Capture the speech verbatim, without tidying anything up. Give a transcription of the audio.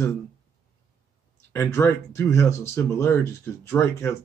And Drake do have some similarities because Drake has.